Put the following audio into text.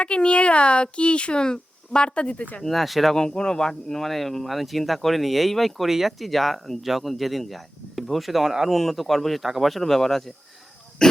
নিয়ে কি বার্তা দিতে চান? না, সেরকম কোনো মানে মানে চিন্তা করিনি, এই ভাই করে যাচ্ছি, যা যখন যেদিন যায়। ভবিষ্যতে আরও উন্নত করবো, সে টাকা পয়সারও ব্যাপার আছে।